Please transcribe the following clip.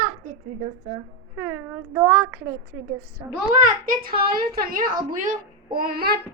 Atlet videosu. Doğa Atlet videosu. Doğa Atlet harika tanıyan abone olmak.